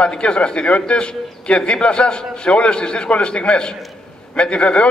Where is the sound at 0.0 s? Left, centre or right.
Left.